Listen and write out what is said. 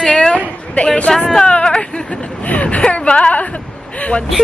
To the Asia Store. We're back. One.